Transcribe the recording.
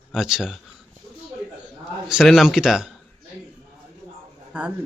আচ্ছা, ছেলের নাম কিতা?